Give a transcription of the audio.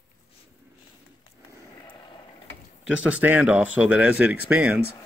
Just a standoff so that as it expands,